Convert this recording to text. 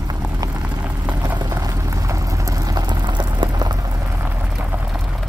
(no speech)